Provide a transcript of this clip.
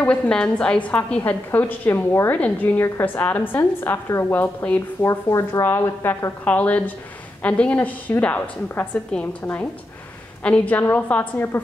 With men's ice hockey head coach Jim Ward and junior Chris Adamsons after a well-played 4-4 draw with Becker College, ending in a shootout. Impressive game tonight. Any general thoughts on your